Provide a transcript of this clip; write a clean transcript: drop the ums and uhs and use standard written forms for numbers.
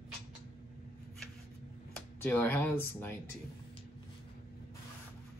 Dealer has 19.